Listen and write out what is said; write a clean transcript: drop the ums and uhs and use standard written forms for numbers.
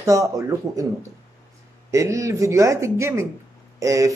أقول لكم إيه النقطة. الفيديوهات ال gaming.